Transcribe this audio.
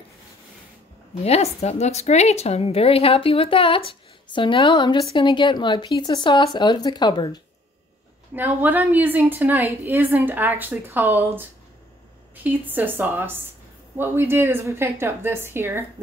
Yes, that looks great. I'm very happy with that. So now I'm just going to get my pizza sauce out of the cupboard. Now what I'm using tonight isn't actually called pizza sauce. What we did is we picked up this here.